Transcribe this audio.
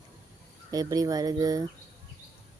எப்படி வருது?